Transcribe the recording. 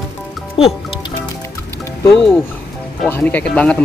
Tuh. Wah, ini keket banget.